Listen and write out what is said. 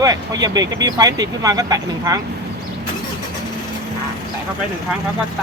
ด้วยพอเหยียบเบรกจะมีไฟติดขึ้นมาก็แตะหนึ่งครั้ง แตะเข้าไปหนึ่งครั้งเขาก็